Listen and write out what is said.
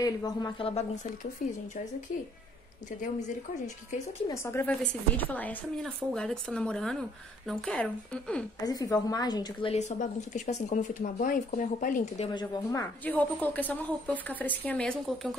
Ele vou arrumar aquela bagunça ali que eu fiz, gente. Olha isso aqui. Entendeu? Misericórdia, gente. O que que é isso aqui? Minha sogra vai ver esse vídeo e falar: essa menina folgada que você tá namorando, não quero. Mas enfim, vou arrumar, gente. Aquilo ali é só bagunça, porque, tipo assim, como eu fui tomar banho, ficou minha roupa ali, entendeu? Mas eu vou arrumar. De roupa, eu coloquei só uma roupa pra eu ficar fresquinha mesmo. Coloquei um